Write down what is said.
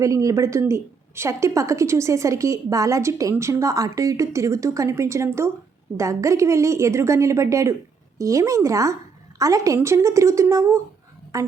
వెళ్ళి నిలబడుతుంది. శక్తి పక్కకి చూసేసరికి బాలాజీ టెన్షన్గా అటు ఇటు తిరుగుతూ కనిపించడంతో దగ్గరికి వెళ్ళి ఎదురుగా నిలబడ్డాడు. ఏమైందిరా అలా టెన్షన్గా తిరుగుతున్నావు?